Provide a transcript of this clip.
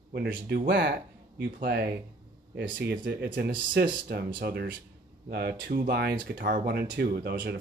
When there's a duet, you play, you see, it's in a system. So there's two lines, guitar 1 and 2. Those are the